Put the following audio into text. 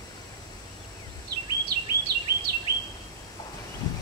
(no speech)